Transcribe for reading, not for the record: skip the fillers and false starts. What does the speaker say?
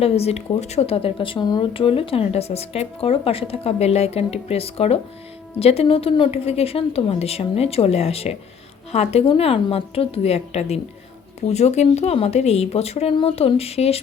Visit করছো তাদের কাছে অনুরোধ রইল, চ্যানেলটা সাবস্ক্রাইব করো, পাশে থাকা বেল আইকনটি প্রেস করো, যাতে নতুন নোটিফিকেশান তোমাদের সামনে চলে আসে। হাতে গোনে আর মাত্র 2-একটা দিন। পুজো কিন্তু আমাদের এই বছরের মতন শেষ।